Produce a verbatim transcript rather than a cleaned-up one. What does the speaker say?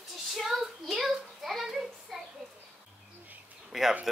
To show you that I'm excited. We have